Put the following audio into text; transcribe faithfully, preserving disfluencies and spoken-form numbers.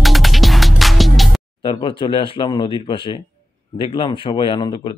তারপর চলে আসলাম নদীর পাশে, দেখলাম সবাই আনন্দ করে।